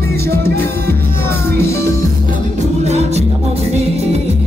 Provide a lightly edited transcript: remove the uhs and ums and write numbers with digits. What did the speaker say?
Me jogar. Tira a mão de mim.